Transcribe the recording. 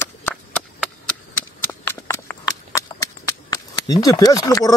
இஞ்சி பேஸ்ட்ல போடுற.